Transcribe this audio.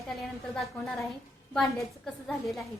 आल्यानंतर दाखवणार आहे भांड्याचं कसं झालेलं आहे.